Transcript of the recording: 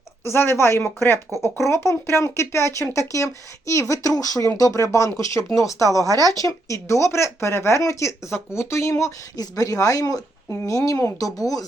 Заливаємо крепко окропом, прям кипячим таким, і витрушуємо добре банку, щоб дно стало гарячим, і добре перевернуті закутуємо і зберігаємо мінімум добу.